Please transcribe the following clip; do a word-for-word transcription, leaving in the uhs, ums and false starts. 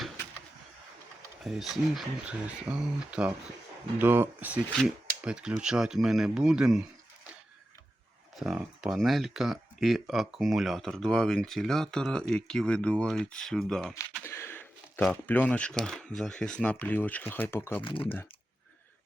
A C input, S out. Так, до сети підключати ми не будемо. Так, панелька і акумулятор. Два вентилятора, які видувають сюди. Так, пленочка, захисна плівочка, хай поки буде.